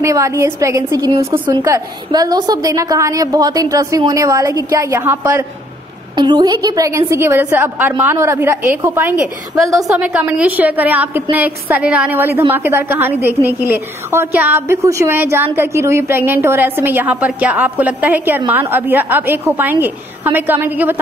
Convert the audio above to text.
वाली है इस प्रेगनेंसी की न्यूज को सुनकर। वेल दोस्तों, अब देखना कहानी में बहुत ही इंटरेस्टिंग होने वाला है कि क्या यहाँ पर रूही की प्रेगनेंसी की वजह से अब अरमान और अभीरा एक हो पाएंगे। वेल दोस्तों, हमें कमेंट में शेयर करें आप कितने एक्साइटेड आने वाली धमाकेदार कहानी देखने के लिए, और क्या आप भी खुश हुए हैं जानकर कि रूही प्रेग्नेंट हो रहा है। ऐसे में यहाँ पर क्या आपको लगता है कि अरमान और अभीरा अब एक हो पाएंगे? हमें कमेंट करके।